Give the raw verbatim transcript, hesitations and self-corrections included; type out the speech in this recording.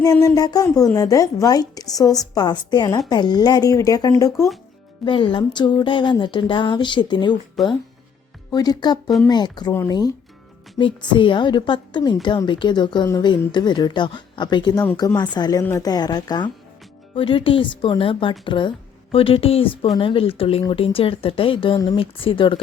ഞാൻ ഉണ്ടാക്കാൻ പോകുന്നത് വൈറ്റ് സോസ് പാസ്തയാണ്. അപ്പം എല്ലാവരും ഈ വീഡിയോ കണ്ടുനോക്കൂ. വെള്ളം ചൂടായി വന്നിട്ടുണ്ട്. ആവശ്യത്തിന് ഉപ്പ്, ഒരു cup macaroni mix ചെയ്യുക. ഒരു പത്ത് മിനിറ്റ് ആകുമ്പോഴേക്കും ഇതൊക്കെ ഒന്ന് വെന്ത് വരും കേട്ടോ. അപ്പോഴേക്കും നമുക്ക് മസാല ഒന്ന് തയ്യാറാക്കാം. ഒരു ടീസ്പൂണ് ബട്ടർ, ഒരു ടീസ്പൂണ് വെളുത്തുള്ളിയും കൂടിയും ചേർത്തിട്ട് ഇതൊന്ന് മിക്സ് ചെയ്ത് കൊടുക്കുക.